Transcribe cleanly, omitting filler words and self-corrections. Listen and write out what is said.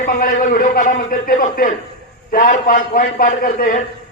बंगालीचा video काढा म्हणते, ते बघते, 4-5 पॉईंट पाठ करते.